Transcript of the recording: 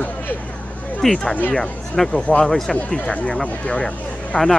地毯一样，那个花会像地毯一样那么漂亮啊。那。